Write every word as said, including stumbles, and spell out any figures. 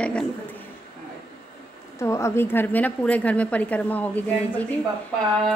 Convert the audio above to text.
गणपति। तो अभी घर में ना पूरे घर में परिक्रमा होगी गणेश जी की।